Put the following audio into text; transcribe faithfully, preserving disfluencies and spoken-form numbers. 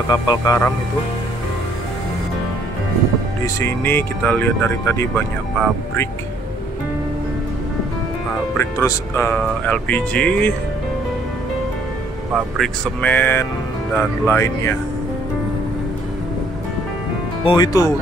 Kapal karam itu. Di sini kita lihat dari tadi banyak pabrik, pabrik terus eh, L P G, pabrik semen dan lainnya. Oh, itu.